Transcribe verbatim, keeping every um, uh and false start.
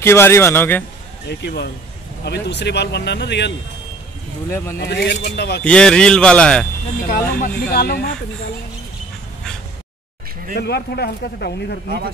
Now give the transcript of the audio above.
की बारी बनोगे? एक ही बार, अभी दूसरी बार बनना ना रियल। दूल्हे बने। अभी रियल बनना बाकी। ये रील वाला है। निकालो मत, निकालो मत, निकालो। तलवार थोड़ा हल्का सा डाउन इधर नीचे।